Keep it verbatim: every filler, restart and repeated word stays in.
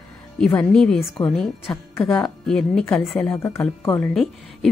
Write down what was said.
ఇవన్నీ వేసుకొని చక్కగా ఇవన్నీ కలిసేలాగా కలుపుకోవాలండి.